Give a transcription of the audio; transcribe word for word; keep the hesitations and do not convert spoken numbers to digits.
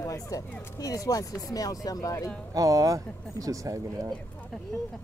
Wants to, he just wants to smell somebody. Aw, he's just hanging out.